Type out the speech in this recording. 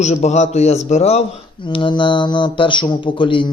Дуже багато я збирав на першому поколінні.